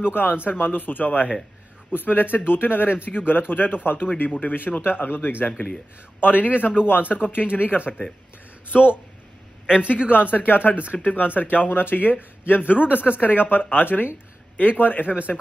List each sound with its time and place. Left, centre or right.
0.0 s speech: left
4.3 s speech: left
9.7 s a man's voice: right
10.0 s speech: left
10.8 s speech: right
11.1 s speech: left